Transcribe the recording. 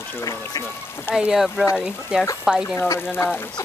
Chewing on its nut. I know, probably. They are fighting over the nut.